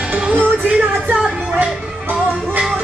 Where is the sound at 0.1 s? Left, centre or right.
Right.